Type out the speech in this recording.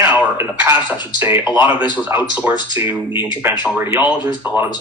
Or in the past, I should say, a lot of this was outsourced to the interventional radiologist. A lot of this